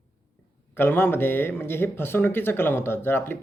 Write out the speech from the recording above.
कलमामध्ये म्हणजे हे फसवणुकीचं कलम होतं. जर आपली